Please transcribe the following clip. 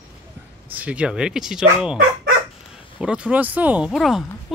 슬기야, 왜 이렇게 짖어? 보라 들어왔어. 보라.